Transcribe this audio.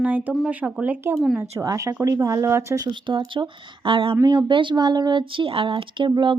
তোমরা সকলে কেমন আছো? আশা করি ভালো আছো, সুস্থ আছো। আর আমিও বেশ ভালো রয়েছি। আর আজকের ব্লগ।